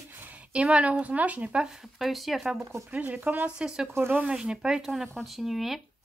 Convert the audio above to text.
Et malheureusement, je n'ai pas réussi à faire beaucoup plus. J'ai commencé ce colo, mais je n'ai pas eu le temps de continuer.